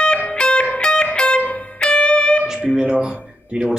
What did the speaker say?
Dann spielen wir noch die Note.